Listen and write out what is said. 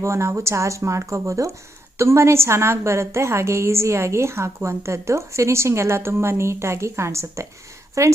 ನಾವು ಚಾರ್ಜ್ ಮಾಡ್ಕೋಬೋದು. ತುಂಬಾ ಚೆನ್ನಾಗಿ ಬರುತ್ತೆ, ಹಾಗೆ ಈಸಿಯಾಗಿ ಹಾಕುವಂಥದ್ದು. ಫಿನಿಶಿಂಗ್ ಎಲ್ಲ ತುಂಬ ನೀಟಾಗಿ ಕಾಣಿಸುತ್ತೆ ಫ್ರೆಂಡ್ಸ್.